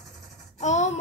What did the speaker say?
Oh.